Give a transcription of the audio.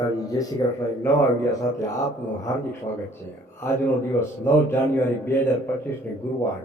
જય શ્રી કૃષ્ણ. એક નવા વિડીયો સાથે આપનું હાર્દિક સ્વાગત છે. આજનો દિવસ 9 જાન્યુઆરી 2025ને ગુરુવાર.